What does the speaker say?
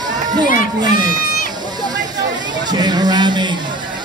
For Athletics, Jay Araming.